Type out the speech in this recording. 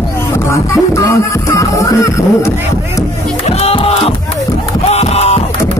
Lagi los sampai subuh.